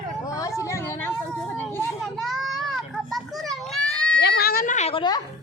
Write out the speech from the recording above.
โอ้ย สิเลี้ยงอยู่นะ ต้องซื้อกัน ขอบพระคุณนะ เดี๋ยวมาเอาเงินมาให้ก่อนเด้อ